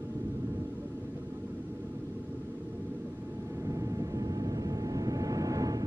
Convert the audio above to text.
(no speech)